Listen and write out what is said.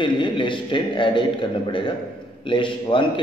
लिए less 10 add 8 करना पड़ेगा। लेस 1 के।